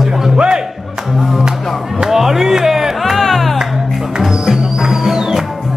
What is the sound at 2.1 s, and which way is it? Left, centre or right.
Speech, centre.